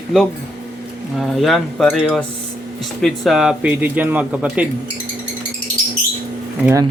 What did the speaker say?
Itlog. Ayan, parehas split sa PD dyan mga kapatid. Ayan.